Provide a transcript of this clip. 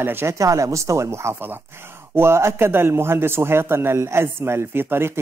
المعالجات على مستوى المحافظة. وأكد المهندس وهيط أن الأزمة في طريق.